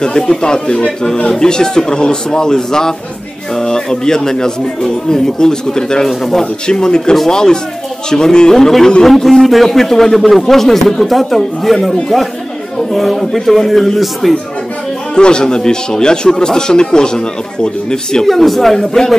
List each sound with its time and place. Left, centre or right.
0.0 s speech: centre
6.7 s a man's voice: centre
15.1 s speech: left
18.2 s a man's voice: centre